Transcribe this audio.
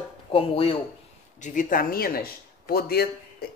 Como eu, de vitaminas, poder.